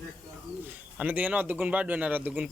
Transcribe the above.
আপনি দেখেন অর্ধগুণ বাড়বেন আর অর্ধগুণ।